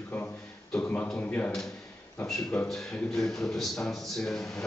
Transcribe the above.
Dogmatom wiary. Na przykład, gdy protestanccy